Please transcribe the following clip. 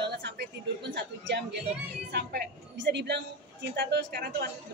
Banget sampai tidur pun 1 jam gitu. Sampai bisa dibilang Cinta tuh sekarang tuh.